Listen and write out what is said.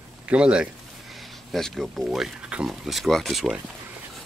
Come on, leg. That's a good boy. Come on, let's go out this way.